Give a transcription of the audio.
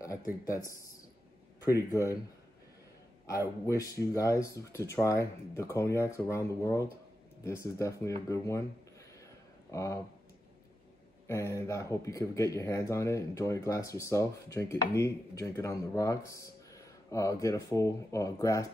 I think that's pretty good. I wish you guys to try the cognacs around the world. This is definitely a good one. And I hope you can get your hands on it. Enjoy a glass yourself. Drink it neat. Drink it on the rocks. Get a full grasp.